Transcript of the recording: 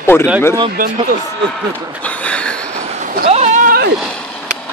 Ormer. Der kommer Bent, ass.